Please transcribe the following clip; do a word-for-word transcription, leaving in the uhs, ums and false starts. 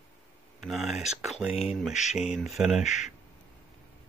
Nice, clean machine finish.